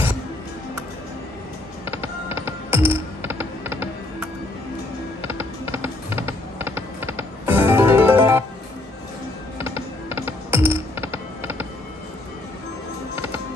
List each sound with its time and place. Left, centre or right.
1.9 s music: centre
5.2 s typing: centre
9.6 s music: centre
13.1 s music: centre